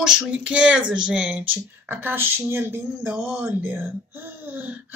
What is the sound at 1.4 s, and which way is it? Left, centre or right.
Speech, right.